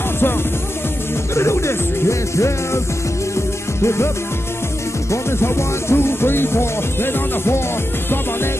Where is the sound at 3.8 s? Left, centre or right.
Left.